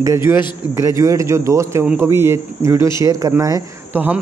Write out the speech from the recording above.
Graduate जो दोस्त हैं उनको भी ये वीडियो शेयर करना है। तो हम।